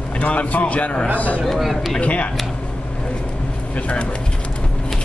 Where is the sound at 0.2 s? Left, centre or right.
Left.